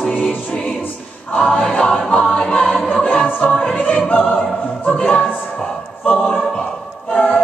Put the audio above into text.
Sweet dreams. I got mine, and who could ask for anything more? Who could ask for?